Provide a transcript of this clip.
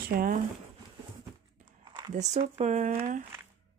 Siya. The super.